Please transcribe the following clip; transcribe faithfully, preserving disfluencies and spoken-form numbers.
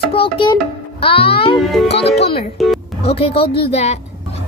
Broken. I call the plumber. Okay, go do that.